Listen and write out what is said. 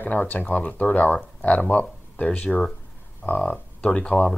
Hour, 10 kilometers the third hour. Add them up. There's your 30 kilometer.